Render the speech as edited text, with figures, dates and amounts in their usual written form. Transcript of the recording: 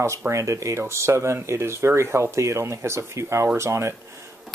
Branded 807. It is very healthy. It only has a few hours on it.